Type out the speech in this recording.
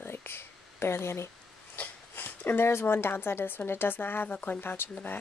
Like, barely any. And there's one downside to this one. It does not have a coin pouch in the back.